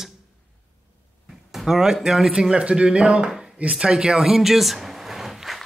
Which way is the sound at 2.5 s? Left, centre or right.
Right.